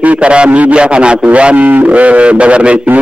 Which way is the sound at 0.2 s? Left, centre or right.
Right.